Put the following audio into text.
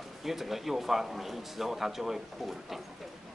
因为整个诱发免疫之后，它就会不稳定。